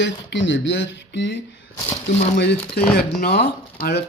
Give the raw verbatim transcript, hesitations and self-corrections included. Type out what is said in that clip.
Niebieski, niebieski. Tu mamy jeszcze jedno, ale